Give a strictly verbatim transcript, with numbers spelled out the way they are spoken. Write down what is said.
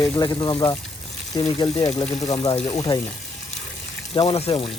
এগুলা কিন্তু আমরা কেমিক্যাল দিয়ে এগুলা কিন্তু আমরা এই যে উঠাই না, যেমন আছে এমনই।